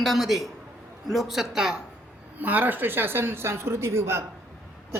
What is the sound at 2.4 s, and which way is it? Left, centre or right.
A woman's voice, right.